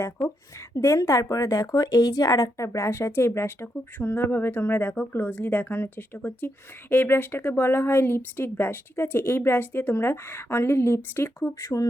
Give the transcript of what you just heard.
দেখো। দেন তারপরে দেখো এই যে আর একটা ব্রাশ আছে, এই ব্রাশটা খুব সুন্দরভাবে তোমরা দেখো, ক্লোজলি দেখানোর চেষ্টা করছি। এই ব্রাশটাকে বলা হয় লিপস্টিক ব্রাশ, ঠিক আছে? এই ব্রাশ দিয়ে তোমরা অনলি লিপস্টিক খুব সুন্দর।